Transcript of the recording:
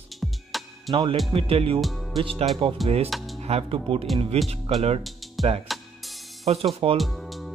Now let me tell you which type of waste have to put in which colored bags. First of all,